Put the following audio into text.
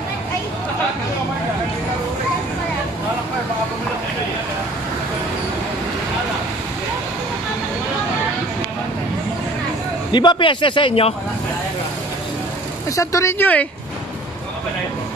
Di ba piyesta sa inyo? Santo Niño eh.